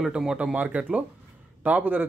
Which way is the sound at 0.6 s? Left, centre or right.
Right.